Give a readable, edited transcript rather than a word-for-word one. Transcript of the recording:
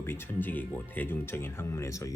천직이고 대중적인 학문에서.